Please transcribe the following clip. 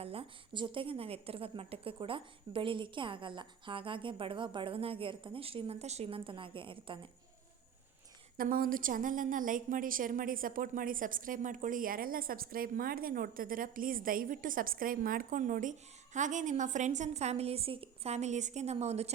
ಜೊತೆಗೆ ನಾವು ಎತ್ತರವಾದ ಮಟ್ಟಕ್ಕೆ ಕೂಡ ಬೆಳೀಲಿಕ್ಕೆ ಆಗಲ್ಲ. ಹಾಗಾಗಿ ಬಡವ ಬಡವನಾಗೇ ಇರ್ತಾನೆ, ಶ್ರೀಮಂತ ಶ್ರೀಮಂತನಾಗೇ ಇರ್ತಾನೆ. ನಮ್ಮ ಒಂದು ಚಾನಲನ್ನು ಲೈಕ್ ಮಾಡಿ, ಶೇರ್ ಮಾಡಿ, ಸಪೋರ್ಟ್ ಮಾಡಿ, ಸಬ್ಸ್ಕ್ರೈಬ್ ಮಾಡ್ಕೊಳ್ಳಿ. ಯಾರೆಲ್ಲ ಸಬ್ಸ್ಕ್ರೈಬ್ ಮಾಡದೆ ನೋಡ್ತಿದ್ದೀರಾ, ಪ್ಲೀಸ್ ದಯವಿಟ್ಟು ಸಬ್ಸ್ಕ್ರೈಬ್ ಮಾಡ್ಕೊಂಡು ನೋಡಿ. ಹಾಗೆ ನಿಮ್ಮ ಫ್ರೆಂಡ್ಸ್ ಆ್ಯಂಡ್ ಫ್ಯಾಮಿಲೀಸ್ಗೆ ನಮ್ಮ ಒಂದು.